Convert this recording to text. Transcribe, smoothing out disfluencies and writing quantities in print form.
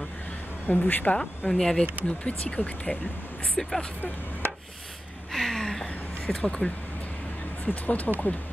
On bouge pas, on est avec nos petits cocktails. C'est parfait. C'est trop cool. C'est trop trop cool.